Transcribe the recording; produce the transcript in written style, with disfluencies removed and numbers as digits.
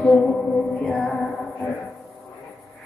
Hallelujah.